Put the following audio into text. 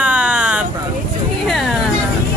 Yeah.